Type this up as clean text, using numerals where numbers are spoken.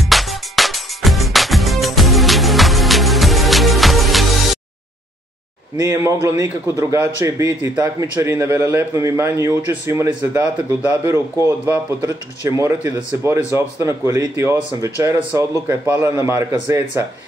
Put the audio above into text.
Nije moglo nikako drugačije biti. Takmičari na velelepnom imanju juče su imali zadatak da odaberu ko od dva potrčka će morati da se bore za opstanak u Eliti 8. Večeras odluka je pala na Marka Zeca.